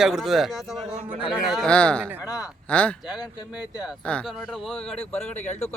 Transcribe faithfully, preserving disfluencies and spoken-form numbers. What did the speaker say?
ಆಗ್ಬಿಡ್ತದೆ. ಹಾಂ ಹಾಂ. ಜಾಗ ಕಮ್ಮಿ ಐತೆ. ಸುಂಕ ನೋಡ್ರೆ ಹೋಗೋ ಗಾಡಿಗೆ ಬರೋ ಗಾಡಿಗೆ ಎರಡು.